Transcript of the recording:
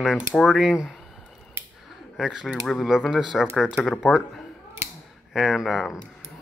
940. Actually really loving this after I took it apart, and